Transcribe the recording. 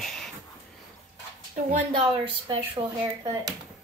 The $1 special haircut.